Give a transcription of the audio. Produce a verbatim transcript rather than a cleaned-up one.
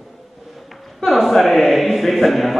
Però stare in Svezia mi ha